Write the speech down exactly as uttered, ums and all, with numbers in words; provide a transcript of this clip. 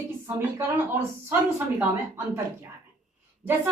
कि समीकरण और सर्वसमिका में अंतर क्या है। जैसा।